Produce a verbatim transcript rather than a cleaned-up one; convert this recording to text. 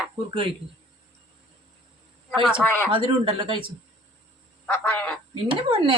കുറുക്ക് കഴിക്കും. കഴിച്ചു, മധുരം ഉണ്ടല്ലോ, കഴിച്ചു. പിന്നെ പൊന്നെ.